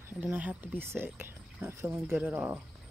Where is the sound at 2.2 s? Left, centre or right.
Right.